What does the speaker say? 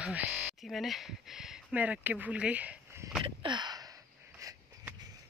थी मैं रख के भूल गई।